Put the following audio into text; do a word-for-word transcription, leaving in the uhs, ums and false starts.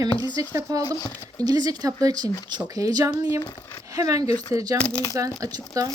İngilizce kitap aldım. İngilizce kitaplar için çok heyecanlıyım. Hemen göstereceğim. Bu yüzden açıp da.